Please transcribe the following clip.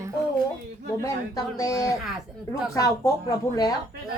โอ้ บ่แม่นตั้งแต่ลูกสาวกกเราพู้นแล้ว